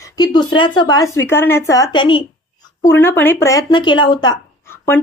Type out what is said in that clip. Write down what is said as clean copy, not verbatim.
की दुसऱ्याचं बाळ स्वीकारण्याचा त्यांनी पूर्णपणे प्रयत्न केला होता, पण.